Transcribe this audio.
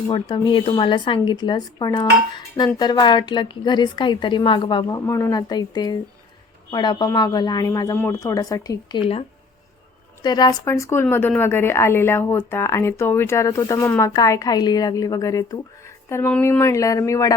आवडतं मी हे तुम्हाला सांगितलंच, पण नंतर वाटलं की घरीच काहीतरी मागवावं, म्हणून आता इथे वडापाव मागवला आणि माझा मूड थोडासा ठीक केला. ते राज पण स्कूलमधून वगैरे आलेला होता आणि तो विचारत होता, मम्मा काय खायला लागली वगैरे तू? तर मग मी म्हणलं मी वडा.